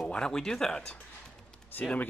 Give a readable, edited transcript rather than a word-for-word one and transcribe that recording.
Why don't we do that? See, then we